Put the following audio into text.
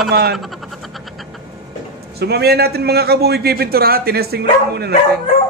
Naman. So mamaya natin mga kabuwig pipinturahan, tinesting lang muna natin.